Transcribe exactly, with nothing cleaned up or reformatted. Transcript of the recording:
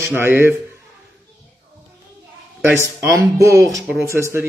նաև այս ամբողջ պրոցեսների։